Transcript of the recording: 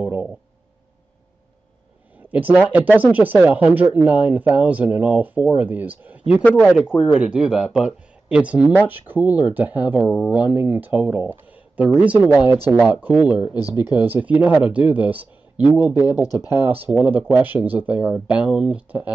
Total. It doesn't just say 109,000 in all four of these. You could write a query to do that, but it's much cooler to have a running total. The reason why it's a lot cooler is because if you know how to do this, you will be able to pass one of the questions that they are bound to